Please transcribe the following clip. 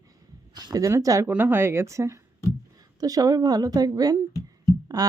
সেজন্য চার কোনা হয়ে গেছে। তো সবাই ভালো থাকবেন।